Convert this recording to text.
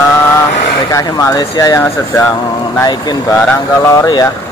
TKI Malaysia yang sedang naikin barang ke lori ya.